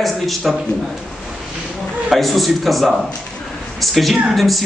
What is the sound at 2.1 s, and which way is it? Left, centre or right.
A man's voice, centre.